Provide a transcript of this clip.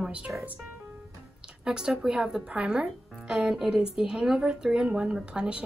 Moisturizer. Next up we have the primer, and it is the Hangover 3-in-1 Replenishing.